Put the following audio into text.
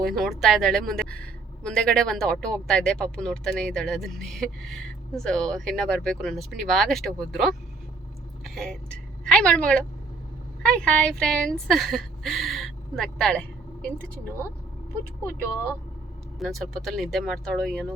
ನೋಡ್ತಾ ಇದ್ದಾಳೆ. ಮುಂದೆಗಡೆ ಒಂದು ಆಟೋ ಹೋಗ್ತಾ ಇದೆ, ಪಾಪು ನೋಡ್ತಾನೆ ಇದ್ದಾಳೆ ಅದನ್ನೇ. ಸೊ ಇನ್ನ ಬರಬೇಕು ನನ್ನ ಹಸ್ಬೆಂಡ್, ಇವಾಗಷ್ಟೇ ಹೋದ್ರು. ಆ್ಯಂಡ್ ಹಾಯ್ ಮಾಡು ಮಗಳು, hi hi friends. ನಗ್ತಾಳೆ. ಎಂತ ಚಿನ್ನು, ಪುಚು ಪುಚು. ನಾನು ಸ್ವಲ್ಪ ಹೊತ್ತಲ್ಲಿ ನಿದ್ದೆ ಮಾಡ್ತಾಳೋ ಏನೋ.